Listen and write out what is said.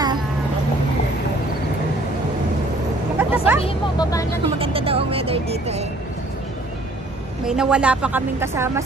Maganda ba? Sabihin mo, baba na. Maganda daw ang weather dito eh. May nawala pa kaming kasama.